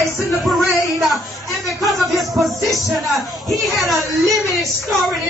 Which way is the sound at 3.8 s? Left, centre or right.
Centre.